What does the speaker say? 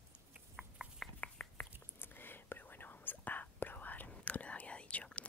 Pero bueno, vamos a probar. No les había dicho.